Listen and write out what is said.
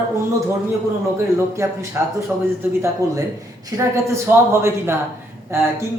অন্য ধর্মীয় কোনো লোককে আপনি সাহায্য সহযোগিতা করলেন, সেটার ক্ষেত্রে সওয়াব হবে কি না, কিংবা।